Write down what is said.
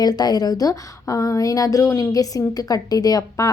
ಹೇಳ್ತಾ ಇರೋದು. ಏನಾದರೂ ನಿಮಗೆ ಸಿಂಕ್ ಕಟ್ಟಿದೆ ಅಪ್ಪ.